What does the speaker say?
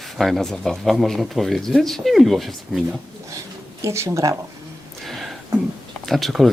Fajna zabawa, można powiedzieć, i miło się wspomina. Jak się grało? Aczkolwiek.